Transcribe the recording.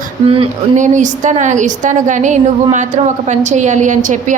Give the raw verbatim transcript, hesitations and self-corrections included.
నేను ఇస్తాను ఇస్తాను కానీ నువ్వు మాత్రం ఒక పని చేయాలి అని చెప్పి.